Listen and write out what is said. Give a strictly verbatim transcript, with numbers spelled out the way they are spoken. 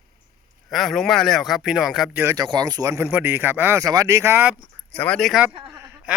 อ้าวลงมาแล้วครับพี่น้องครับเจอเจ้าของสวนเพิ่นพอดีครับอ้าวสวัสดีครับ สวัสดีครับ